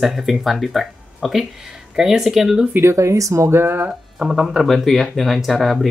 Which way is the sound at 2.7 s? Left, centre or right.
Right.